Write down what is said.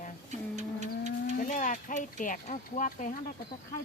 ก็เลยว่าไข่แตกเอากลัวไปหาได้ก็จะไข่